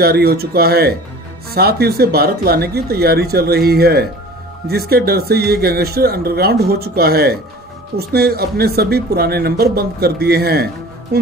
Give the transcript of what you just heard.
जारी हो चुका है। साथ ही उसे भारत लाने की तैयारी चल रही है, जिसके डर से ये गैंगस्टर अंडरग्राउंड हो चुका है। उसने अपने सभी पुराने नंबर बंद कर दिए हैं। उन।